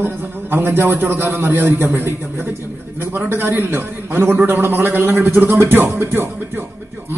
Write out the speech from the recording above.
അവൻ കഞ്ചാവ് വെച്ചുകൊടുക്കാനെന്ന് അറിയാതിരിക്കാൻ വേണ്ടി. നിനക്ക് പറഞ്ഞിട്ട് കാര്യമില്ലല്ലോ. അവനെ കൊണ്ടുപോയിട്ട് നമ്മുടെ മകളെ കല്യാണം കഴിപ്പിച്ചു കൊടുക്കാൻ പറ്റുമോ?